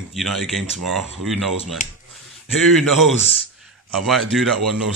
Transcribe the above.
United game tomorrow. Who knows, man? Who knows? I might do that one though.